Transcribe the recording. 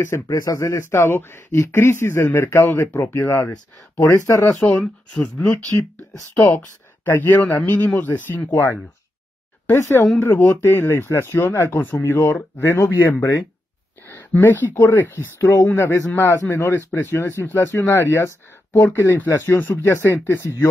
Empresas del Estado y crisis del mercado de propiedades. Por esta razón, sus blue chip stocks cayeron a mínimos de 5 años. Pese a un rebote en la inflación al consumidor de noviembre, México registró una vez más menores presiones inflacionarias porque la inflación subyacente siguió.